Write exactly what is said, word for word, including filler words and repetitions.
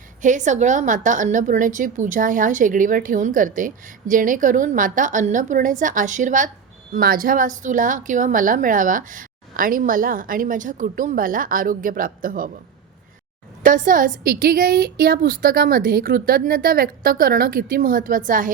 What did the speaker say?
हे सगळं माता अन्नपूर्णेची पूजा ह्या शेगडीवर ठेवून करते, जेणेकरून माता अन्नपूर्णेचा आशीर्वाद माझ्या वास्तूला किंवा मला मिळावा आणि मला आणि माझ्या कुटुंबाला आरोग्य प्राप्त व्हावं. तसंच इकिगाई या पुस्तकामध्ये कृतज्ञता व्यक्त करणं किती महत्त्वाचं आहे.